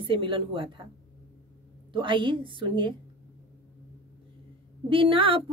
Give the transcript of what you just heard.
से मिलन हुआ था। तो आइए सुनिए। बिना।